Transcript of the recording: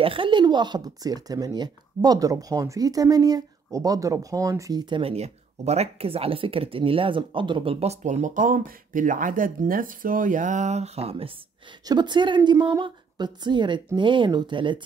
أخلي الواحد تصير 8، بضرب هون في 8 وبضرب هون في 8، وبركز على فكرة إني لازم أضرب البسط والمقام بالعدد نفسه يا خامس. شو بتصير عندي ماما؟ بتصير 32.